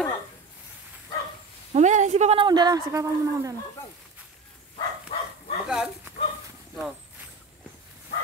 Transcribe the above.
Mamaya na, si Papa na magdala. Si Papa muna magdala. Magaan? No.